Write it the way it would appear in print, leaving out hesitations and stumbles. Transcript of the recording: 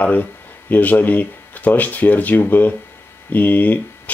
Jeżeli ktoś twierdziłby i